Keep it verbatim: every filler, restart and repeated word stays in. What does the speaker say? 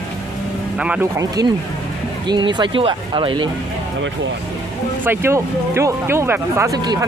เรามาดูของกิน กินมีไซจุอ่ะ อร่อยเลย เราไปทัวร์ ไซจุ จุ จุแบบสามสิบกี่พัน.